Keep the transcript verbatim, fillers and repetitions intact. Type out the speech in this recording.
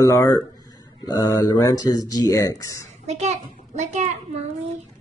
Art uh, Lurantis G X. Look at, look at mommy.